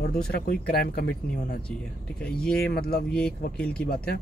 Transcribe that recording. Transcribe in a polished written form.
और दूसरा कोई क्राइम कमिट नहीं होना चाहिए, ठीक है। ये मतलब ये एक वकील की बात है।